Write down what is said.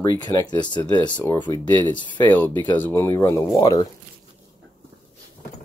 Reconnect this to this, or if we did, it's failed, because when we run the water,